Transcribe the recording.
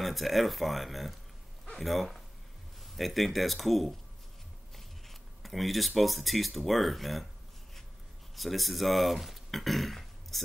Into edifying, man. You know, they think that's cool when you're just supposed to teach the word, man. So this is